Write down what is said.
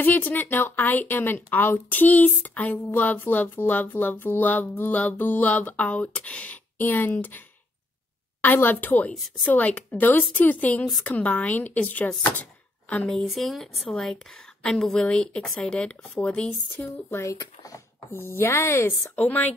If you didn't know, I am an artiste. I love, love, love, love, love, love, love art. And I love toys. So, like, those two things combined is just amazing. So, like, I'm really excited for these two. Like, yes. Oh my